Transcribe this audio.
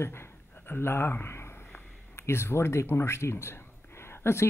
La izvor de cunoștință. Însă